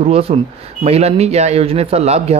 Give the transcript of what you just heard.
सुरू असून महिलांनी या योजनेचा लाभ घ्यावा.